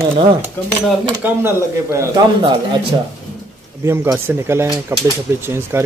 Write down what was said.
ना। कम नाल नहीं, कम नाल लगे पे। कम नाल। अच्छा, अभी हम घर से निकल आए हैं, कपड़े शपड़े चेंज कर।